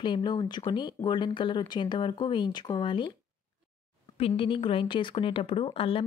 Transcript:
ఫ్లేమ్లో ఉంచుకొని golden colour వచ్చేంత వరకు వేయించుకోవాలి. పిండిని గ్రైండ్ చేసుకునేటప్పుడు అల్లం